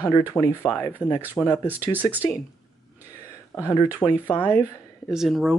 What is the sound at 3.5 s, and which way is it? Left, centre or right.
Speech, centre.